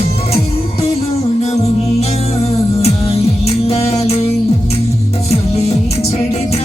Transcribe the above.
ఇంటిలోన ఉన్న ఇల్లాలే ఫలించెడి.